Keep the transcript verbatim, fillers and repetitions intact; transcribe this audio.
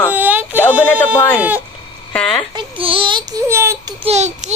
Daogon na to, Pon. Ha?